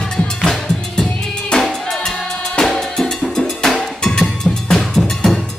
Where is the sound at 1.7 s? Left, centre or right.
Centre.